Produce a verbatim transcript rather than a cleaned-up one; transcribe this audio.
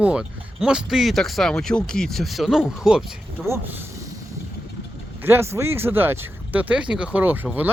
От. Мости так само, чулки, це все. Ну, хлопці, тому для своїх задач та техніка хороша, вона.